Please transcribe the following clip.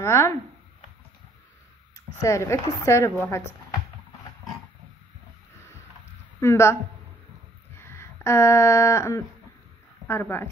تمام، سالب x سالب 1. مبا 4.